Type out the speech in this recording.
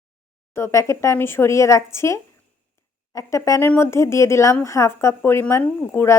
তো প্যাকেটটা আমি সরিয়ে রাখছি। একটা প্যানের মধ্যে দিয়ে দিলাম হাফ কাপ পরিমাণ গুঁড়া।